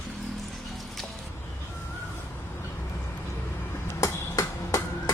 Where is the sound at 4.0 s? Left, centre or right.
Left.